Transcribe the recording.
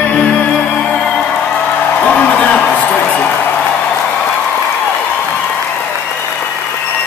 Welcome to Dallas, Texas.